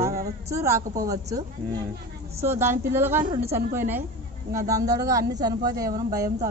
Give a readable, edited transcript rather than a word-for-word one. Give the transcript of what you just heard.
రావచ్చు రాకపోవచ్చు. సో దాని పిల్లలు కానీ రెండు చనిపోయినాయి. ఇంకా దాని తోడుగా అన్ని చనిపోతే ఏమైనా భయంతో.